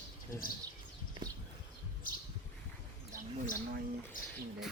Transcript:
ดังมื้อละหน่อย มื้อใด